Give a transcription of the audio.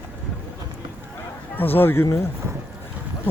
Pazar günü.